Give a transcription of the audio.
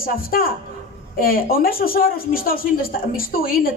Σε αυτά, ο μέσος όρος μισθού είναι.